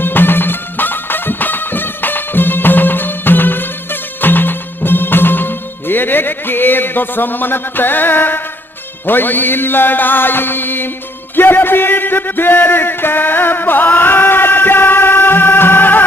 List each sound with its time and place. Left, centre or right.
0.0 s music: left
11.3 s speech: left